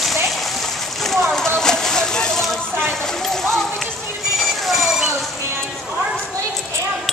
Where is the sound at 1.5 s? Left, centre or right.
Centre.